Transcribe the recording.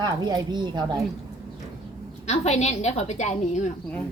VIP เขาได้ เอาไฟแนนซ์เดี๋ยวขอไปจ่ายหนีก่อน.